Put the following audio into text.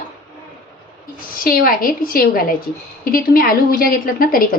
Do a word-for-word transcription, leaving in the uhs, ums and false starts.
शेव आहे ती शेव घालायची. इथे तुम्ही आलू भुजा घेतलात ना तरी पण.